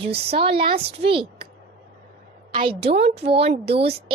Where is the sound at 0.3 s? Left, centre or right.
Right.